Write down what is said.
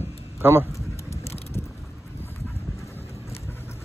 Come on.